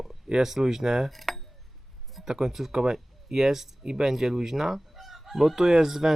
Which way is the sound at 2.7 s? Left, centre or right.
Centre.